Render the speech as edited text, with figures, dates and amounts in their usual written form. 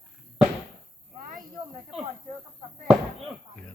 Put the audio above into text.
ว้าย โยมนะจะก่อนเจอกับกาแฟ